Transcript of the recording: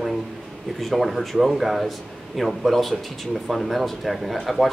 Because you don't want to hurt your own guys, but also teaching the fundamentals of tackling. I've watched.